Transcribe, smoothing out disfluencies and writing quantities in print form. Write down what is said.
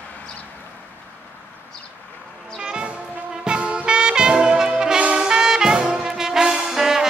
(no speech)